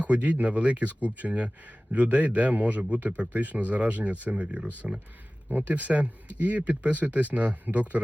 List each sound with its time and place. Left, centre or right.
0.0 s a man's voice: right
4.8 s speech: centre
5.5 s speech: right